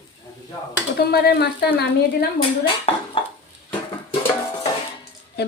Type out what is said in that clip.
প্রথমবারের মাছটা নামিয়ে দিলাম বন্ধুরা।